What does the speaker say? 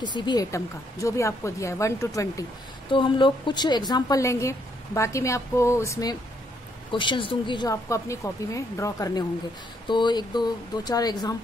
किसी भी एटम का जो भी आपको दिया है 1 to 20। तो हम लोग कुछ एग्जाम्पल लेंगे, बाकी मैं आपको उसमें क्वेश्चंस दूंगी जो आपको अपनी कॉपी में ड्रॉ करने होंगे। तो एक दो चार एग्जाम्पल।